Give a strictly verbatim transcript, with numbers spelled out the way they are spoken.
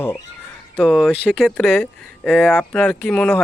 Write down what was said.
তো সেক্ষেত্রে আপনার কি মনে হয়?